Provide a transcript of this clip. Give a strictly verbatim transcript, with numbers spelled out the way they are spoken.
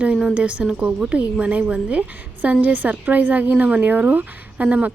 ಇನ್ನೊಂದು ದೇವಸ್ಥಾನಕ್ಕೆ ಹೋಗ್ಬಿಟ್ಟು ಈಗ ಮನೆಗೆ ಬಂದ್ವಿ. ಸಂಜೆ ಸರ್ಪ್ರೈಸಾಗಿ ನಮ್ಮ ಮನೆಯವರು ನಮ್ಮ.